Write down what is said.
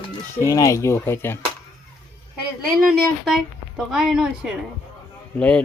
છીણાઈ ગયું હોય. લઈ લો ને એક તાય તો કાંઈ ન છેડાય. લઈ.